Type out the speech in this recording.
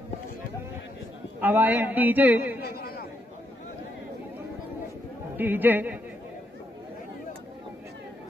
अब आए DJ. DJ.